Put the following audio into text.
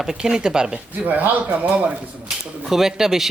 সাপেক্ষে নিতে পারবে। জি ভাই, হালকা মহামারী কিছু না, খুব একটা বেশি।